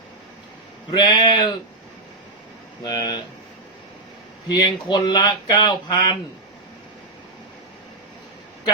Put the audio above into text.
แบรนด์ นะ เพียงคนละ 9,000